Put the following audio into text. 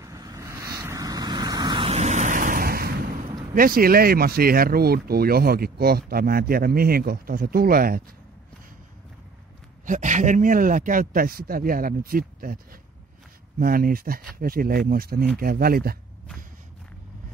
Vesileima siihen ruutuun johonkin kohtaan. Mä en tiedä mihin kohtaan se tulee. En mielellään käyttäisi sitä vielä nyt sitten, että mä niistä vesileimoista niinkään välitä.